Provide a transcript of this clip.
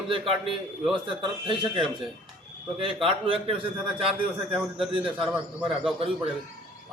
કાર્ડની વ્યવસ્થા તરત થઈ શકે એમ છે, તો કે એ કાર્ડનું એક્ટિવેશન થતાં 4 દિવસ થાય ત્યાં સુધી દર્દીને સારવાર તમારે અગાઉ કરવી પડે.